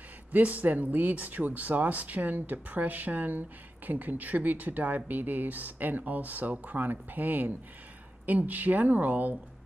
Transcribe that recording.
This then leads to exhaustion, depression, can contribute to diabetes, and also chronic pain. In general,